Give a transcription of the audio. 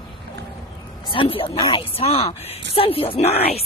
Sun feels nice, huh? Sun feels nice.